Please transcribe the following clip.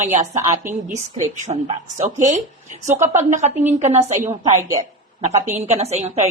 Sa ating description box. Okay? So kapag nakatingin ka na sa iyong target,